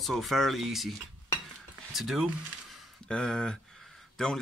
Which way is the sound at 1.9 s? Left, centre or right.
Centre.